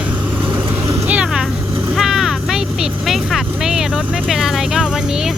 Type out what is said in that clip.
นี่แหละค่ะ ถ้าไม่ติดไม่ขัดไม่รถไม่เป็นอะไรก็วันนี้